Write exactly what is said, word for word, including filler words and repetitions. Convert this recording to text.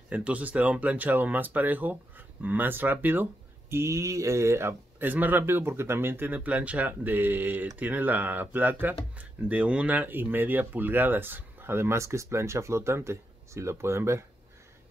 Entonces te da un planchado más parejo, más rápido y eh, es más rápido porque también tiene plancha de, tiene la placa de una y media pulgadas, además que es plancha flotante, si la pueden ver.